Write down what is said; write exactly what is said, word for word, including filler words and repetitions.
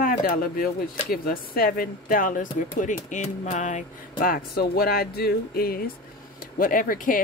five dollar bill, which gives us seven dollars we're putting in my box. So what I do is whatever cash